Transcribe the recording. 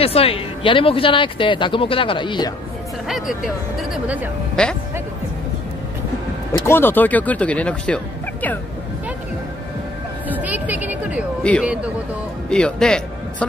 それやりもくじゃなくて濁目だからいいじゃん。それ早く言ってよ。ホテルで無駄じゃん。え？早く言ってよ。今度東京来るとき連絡してよ。でも定期的に来るよ。いいよ。イベントごと。いいよ。で、その。